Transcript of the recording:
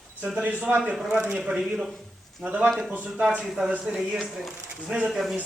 Централізувати проведення перевірок, надавати консультації та вести реєстри, знизити адміністративні.